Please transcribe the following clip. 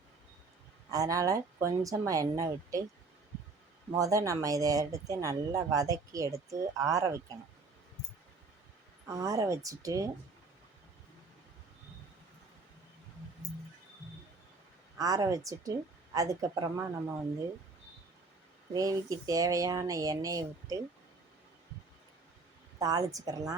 அதனால் கொஞ்சமாக எண்ணெய் விட்டு நம்ம இதை எடுத்து நல்லா வதக்கி எடுத்து ஆற வைக்கணும். ஆற வச்சுட்டு அதுக்கப்புறமா நம்ம வந்து கிரேவிக்கு தேவையான எண்ணெயை விட்டு தாளிச்சுக்கிறலாம்.